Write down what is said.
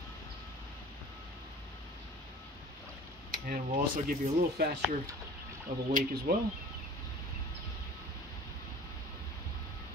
And we'll also give you a little faster of a wake as well.